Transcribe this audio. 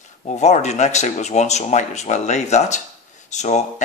Well, we've already done x equals 1, so we might as well leave that. So